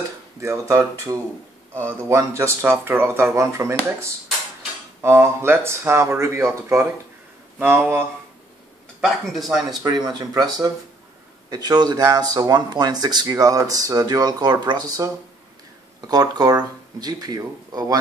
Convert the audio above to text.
The Avata 2, the one just after Avata 1 from Intex. Let's have a review of the product. Now, the packing design is pretty much impressive. It shows it has a 1.6 gigahertz dual core processor, a quad core GPU, a 1